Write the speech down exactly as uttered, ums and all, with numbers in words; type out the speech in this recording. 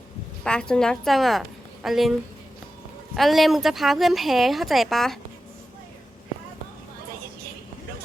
ปากสุนัขจังอ่ะอเลนอเลนมึงจะพาเพื่อนแพ้เข้าใจปะ